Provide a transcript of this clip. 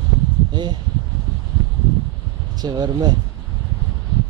И че върме.